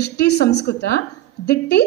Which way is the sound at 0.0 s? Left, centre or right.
Left.